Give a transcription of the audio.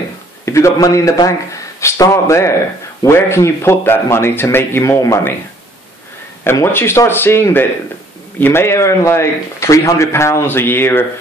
If you've got money in the bank, start there. Where can you put that money to make you more money? And once you start seeing that you may earn like £300 a year.